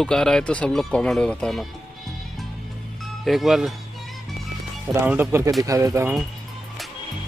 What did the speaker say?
आ रहा है तो सब लोग कमेंट में बताना। एक बार राउंड अप करके दिखा देता हूँ।